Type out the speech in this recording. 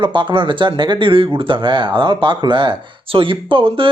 பார்க்கலாம்னு நினச்சா negative review கொடுத்தாங்க, அதனால் பார்க்கல. ஸோ இப்போ வந்து